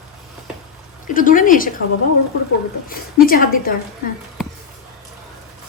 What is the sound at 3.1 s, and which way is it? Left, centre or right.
Speech, left.